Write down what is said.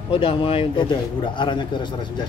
Oh, damai untuk. Itu udah arahnya ke restorasi.